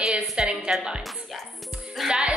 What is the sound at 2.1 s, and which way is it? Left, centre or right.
Speech, centre.